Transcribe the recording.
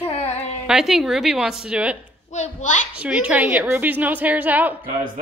I think Ruby wants to do it. Wait, what? Should we try and get Ruby's nose hairs out? Guys,